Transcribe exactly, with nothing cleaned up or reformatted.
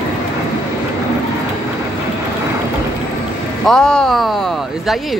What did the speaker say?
Oh, is that you?